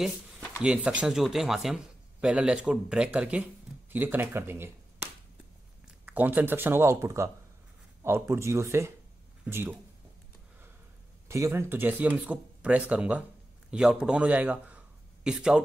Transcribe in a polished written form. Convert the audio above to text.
ये इंस्ट्रक्शंस जो होते हैं वहाँ से हम पैरेलल लैच को ड्रैग करके सीधे कनेक्ट कर देंगे। कौन सा इंस्ट्रक्शन होगा आउटपुट का, आउटपुट 0 से 0। ठीक है फ्रेंड, तो जैसे ही हम इसको प्रेस करूंगा ये आउटपुट ऑन हो जाएगा। इसके